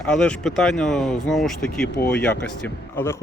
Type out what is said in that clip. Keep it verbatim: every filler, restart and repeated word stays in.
Але ж питання знову ж таки по якості. Але.